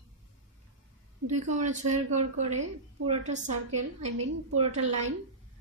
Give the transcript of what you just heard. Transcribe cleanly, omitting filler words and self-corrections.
দুই কমানো ছয়ের ঘর করে পুরোটা circle, I mean পুরোটা লাইন।